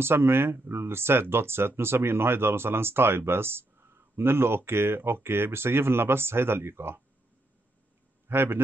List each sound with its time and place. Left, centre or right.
0.0 s speech: right
8.3 s a man's voice: right